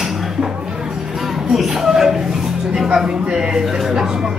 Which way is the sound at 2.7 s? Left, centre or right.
Centre.